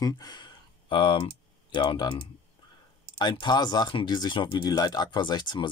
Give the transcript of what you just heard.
Ja, und dann ein paar Sachen, die sich noch wie die Light Aqua 16 x